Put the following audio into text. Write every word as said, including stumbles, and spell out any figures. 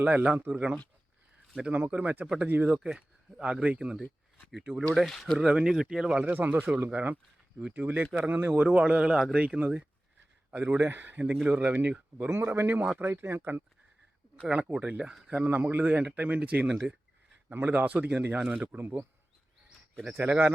എല്ലാം തീർക്കണം. എന്നിട്ട് നമുക്കൊരു മെച്ചപ്പെട്ട ജീവിതമൊക്കെ ആഗ്രഹിക്കുന്നുണ്ട്. യൂട്യൂബിലൂടെ ഒരു റവന്യൂ കിട്ടിയാൽ വളരെ സന്തോഷമുള്ളൂ. കാരണം യൂട്യൂബിലേക്ക് ഇറങ്ങുന്ന ഓരോ ആളുകൾ ആഗ്രഹിക്കുന്നത് അതിലൂടെ എന്തെങ്കിലും ഒരു റവന്യൂ, വെറും റവന്യൂ മാത്രമായിട്ട് ഞാൻ കൺ കണക്ക് കൂട്ടില്ല. കാരണം നമ്മളിത് എന്റർടൈൻമെൻറ്റ് ചെയ്യുന്നുണ്ട്, നമ്മളിത് ആസ്വദിക്കുന്നുണ്ട്, ഞാനും എന്റെ കുടുംബവും. പിന്നെ ചില കാരണം.